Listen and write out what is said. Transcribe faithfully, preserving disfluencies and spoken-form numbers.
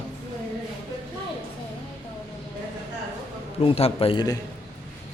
ลุงทักไปอยู่เด้